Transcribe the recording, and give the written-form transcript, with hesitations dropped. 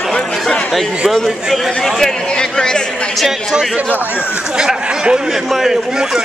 Thank you, brother. Here, Chris. Toast your boy. Boy, you in my ear one more time.